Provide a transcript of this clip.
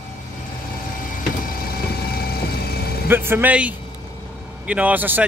But for me, you know, as I said